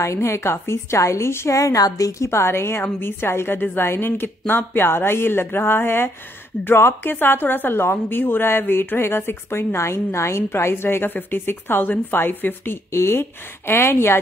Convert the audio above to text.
है, काफी स्टाइलिश है एंड आप देख ही पा रहे हैं अम्बी स्टाइल का डिजाइन एंड कितना प्यारा ये लग रहा है। ड्रॉप के साथ थोड़ा सा लॉन्ग भी हो रहा है। वेट रहेगा 6.99, प्राइस रहेगा 56,558 एंड या।